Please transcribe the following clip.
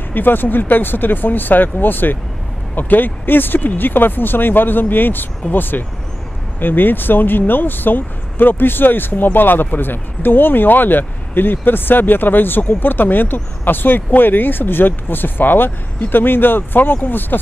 E faz com que ele pegue o seu telefone e saia com você, ok? Esse tipo de dica vai funcionar em vários ambientes com você. Ambientes onde não são propícios a isso, como uma balada, por exemplo. Então o homem olha, ele percebe através do seu comportamento, a sua coerência do jeito que você fala e também da forma como você está.